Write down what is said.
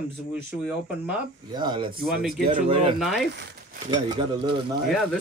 Should we open them up? Yeah, let's. You want me to get you a little knife? Yeah, you got a little knife. Yeah, this.